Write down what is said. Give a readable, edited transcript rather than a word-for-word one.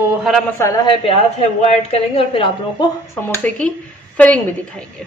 हरा मसाला है, प्याज है, वो ऐड करेंगे और फिर आप लोगों को समोसे की फिलिंग भी दिखाएंगे।